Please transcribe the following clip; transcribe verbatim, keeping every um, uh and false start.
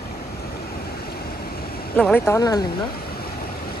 இல்லை, வலை தாண்டலாம் இல்லைங்களா?